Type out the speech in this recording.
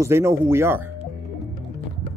They know who we are.